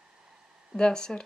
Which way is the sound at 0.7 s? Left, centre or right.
Centre.